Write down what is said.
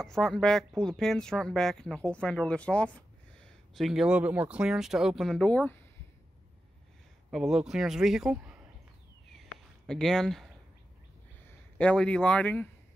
Front and back, pull the pins front and back, and the whole fender lifts off. So you can get a little bit more clearance to open the door of a low clearance vehicle. Again, LED lighting.